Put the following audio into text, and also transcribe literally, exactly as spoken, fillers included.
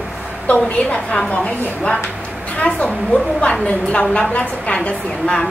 ตรงนี้แหละค่ะมองให้เห็นว่า ถ้าสมมุติว่าวันหนึ่งเรารับราชการเกษียณมา